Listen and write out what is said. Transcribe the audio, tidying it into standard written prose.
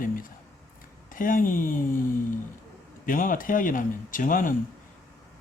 됩니다. 태양이 병화가 태양이라면 정화는